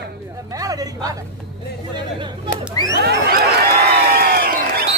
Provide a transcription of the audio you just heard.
மேல.